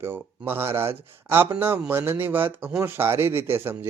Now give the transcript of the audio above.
મહારાજ, આપના મનની વાત હું સારી રીતે સમજી.